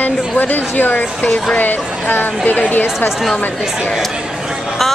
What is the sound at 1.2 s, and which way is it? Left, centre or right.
Speech, left.